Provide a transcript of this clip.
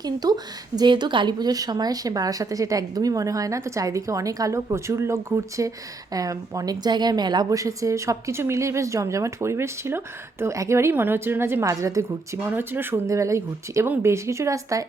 কিন্তু যেহেতু কালী পুজোর সময় সে বারাসাতে সেটা একদমই মনে হয় না। তো চারিদিকে অনেক আলো, প্রচুর লোক ঘুরছে, অনেক জায়গায় মেলা বসেছে, সব কিছু মিলিয়ে বেশ জমজমাট পরিবেশ ছিল। তো একেবারেই মনে হচ্ছিলো না যে মাঝরাতে ঘুরছি, মনে হচ্ছিলো সন্ধেবেলায় ঘুরছি। এবং বেশ কিছু রাস্তায়।